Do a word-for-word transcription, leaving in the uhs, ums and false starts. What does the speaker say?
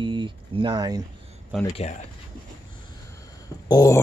nine Thundercat. Or